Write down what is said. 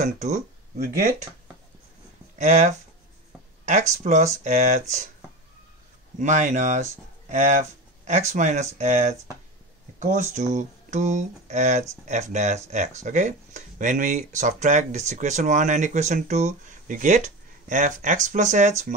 2, we get f x plus h minus f x minus h equals to 2h f dash x. Okay, when we subtract this equation 1 and equation 2, we get f x plus h.